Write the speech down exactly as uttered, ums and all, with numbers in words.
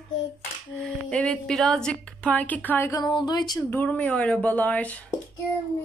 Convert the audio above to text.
Evet, birazcık parke kaygan olduğu için durmuyor arabalar. Durmuyor.